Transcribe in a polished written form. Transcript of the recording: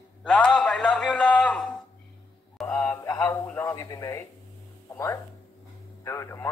Love, I love you, love! How long have you been married? A month? Dude, a month.